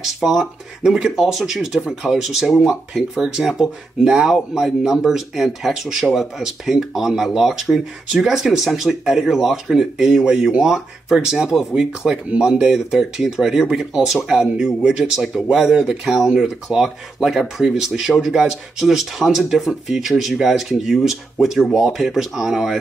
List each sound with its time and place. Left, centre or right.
0.0 s speech: centre
12.7 s speech: centre